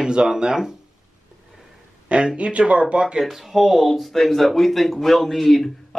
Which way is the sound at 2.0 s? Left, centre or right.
Right.